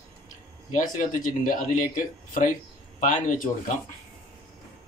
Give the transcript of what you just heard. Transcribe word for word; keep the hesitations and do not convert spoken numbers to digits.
Gas കത്തിച്ചിട്ടുണ്ട്. അതിലേക്ക് fry pan വെച്ച് കൊടുക്കാം.